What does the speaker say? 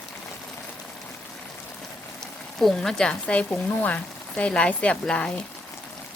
ปรุงเนาะจ้ะใส่ผงนัวใส่หลายแซ่บหลาย